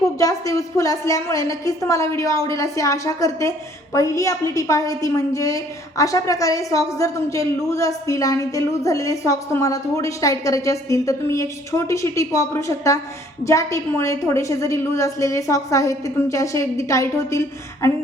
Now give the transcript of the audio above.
खूप जास्त युजफुल असल्यामुळे नक्कीच तुम्हाला व्हिडिओ आवडेल अशी आशा करते. पहिली आपली टीप आहे ती म्हणजे अशा प्रकारे सॉक्स जर तुमचे लूज असतील आणि ते लूज झालेले सॉक्स तुम्हाला थोडेसे टाईट करायचे असतील तर तुम्ही एक छोटीशी टीप वापरू शकता, ज्या टीपमुळे थोडेसे जरी लूज असलेले सॉक्स आहेत ते तुमचे असे अगदी टाईट होतील आणि.